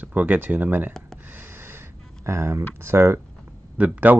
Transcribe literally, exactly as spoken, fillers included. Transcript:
We'll get to in a minute. Um, so the double